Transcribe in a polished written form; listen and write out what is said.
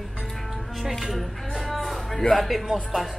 Sweet chili. Yeah. But a bit more spicy.